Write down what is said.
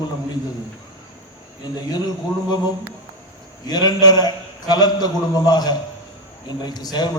கொள்ள முடிந்தது. இந்த இரு குடும்பமும் இரண்டர கலந்த குடும்பமாக இன்றைக்கு செயல்பட.